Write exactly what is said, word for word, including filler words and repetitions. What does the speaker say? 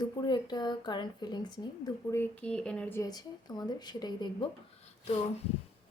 দুপুরে একটা current feelings নিই, দুপুরে কি এনার্জি আছে তোমাদের সেটাই দেখব। তো।